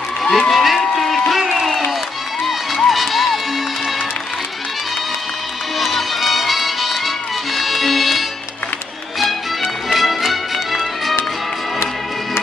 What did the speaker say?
Rigoberto Alfaro.